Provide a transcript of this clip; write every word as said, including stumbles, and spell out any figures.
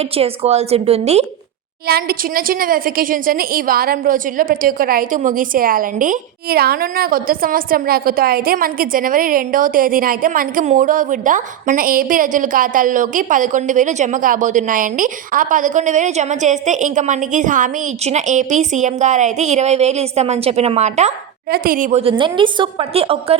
చేసుకోవాల్సి ఉంటుంది. ఇలాంటి చిన్న చిన్న వెరిఫికేషన్స్ అన్ని ఈ వారం రోజుల్లో ప్రతి ఒక్క రైతు ముగిసేయాలండి. ఈ రానున్న కొత్త సంవత్సరం రాకతో అయితే మనకి జనవరి రెండవ తేదీన అయితే మనకి మూడవ విడత మన ఏపీ రైతుల ఖాతాల్లోకి పదకొండు వేలు జమ కాబోతున్నాయండి. ఆ పదకొండు వేలు జమ చేస్తే ఇంకా మనకి హామీ ఇచ్చిన ఏపీ సీఎం గారు అయితే ఇరవై వేలు ఇస్తామని చెప్పిన మాట కూడా తిరిగిపోతుందండి. సో ప్రతి ఒక్కరు.